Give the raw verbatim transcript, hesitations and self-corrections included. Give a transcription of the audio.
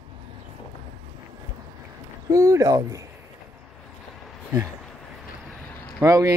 Ooh, doggy. Well, we